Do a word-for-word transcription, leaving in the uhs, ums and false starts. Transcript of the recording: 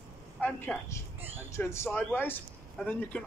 and catch, and turn sideways, and then you can